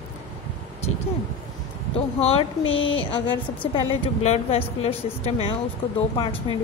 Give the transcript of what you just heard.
ठीक है, तो हार्ट में अगर सबसे पहले जो blood vascular system है उसको दो पार्ट्स में।